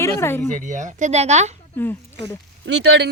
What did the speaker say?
இருங்கடா, இருங்க. செடியை. சரிதாக்கா. ம், தொடு. நீ தோடு.